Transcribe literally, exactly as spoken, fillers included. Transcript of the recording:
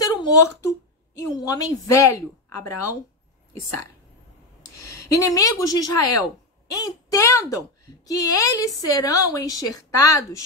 Morto e um homem velho, Abraão e Sara. Inimigos de Israel, entendam que eles serão enxertados.